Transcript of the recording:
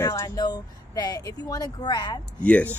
Now I know that if you want a graft, yes, you